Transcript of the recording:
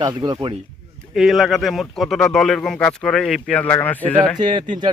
কাজগুলো করি। এই এলাকাতে মোট কতটা দল এরকম কাজ করে এই পেঁয়াজ লাগানোর সিজনে? এটা হচ্ছে 3-4।